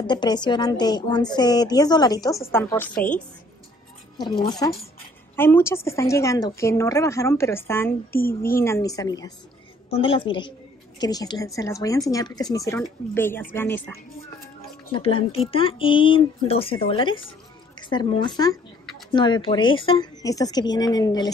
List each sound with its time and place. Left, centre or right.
0.0 s a woman's voice: centre
4.2 s a woman's voice: centre
14.9 s a woman's voice: centre